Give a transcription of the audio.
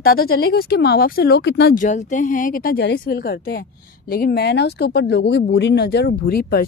पता तो चले कि उसके माँ बाप से लोग कितना जलते हैं, कितना जेलस फील करते हैं। लेकिन मैं ना उसके ऊपर लोगों की बुरी नज़र और बुरी।